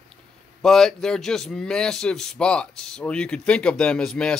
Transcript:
But they're just massive spots, or you could think of them as massive.